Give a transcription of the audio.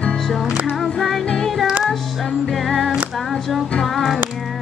就躺在你的身边，把这画面。